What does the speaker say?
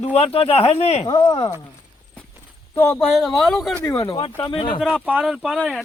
દુવાર તો જાહે ને. હા, તો પછી એને વાલો કરી દેવાનો. પણ તમે નકરા પારર પારર.